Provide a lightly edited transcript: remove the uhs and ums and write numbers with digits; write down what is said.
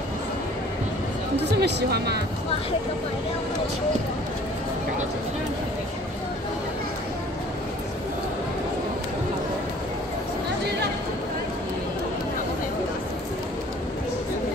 你就这么喜欢吗？